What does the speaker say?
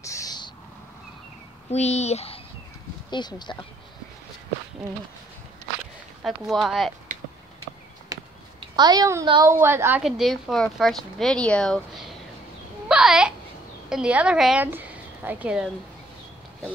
We do some stuff. Like what? I don't know what I could do for a first video, but on the other hand, I could.